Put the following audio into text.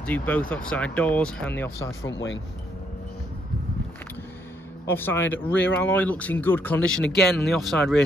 Do both offside doors and the offside front wing. Offside rear alloy looks in good condition again, and the offside rear